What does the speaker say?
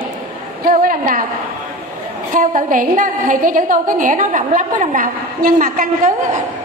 Thưa quý đồng đạo, theo tự điển đó thì cái chữ tu cái nghĩa nó rộng lắm quý đồng đạo, nhưng mà căn cứ.